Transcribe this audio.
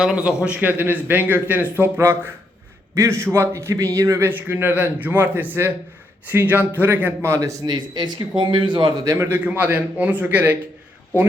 Kanalımıza hoş geldiniz. Ben Gökdeniz Toprak. 1 Şubat 2025 günlerden cumartesi Sincan Törekent Mahallesi'ndeyiz. Eski kombimiz vardı. Demir döküm Aden. Onu sökerek onu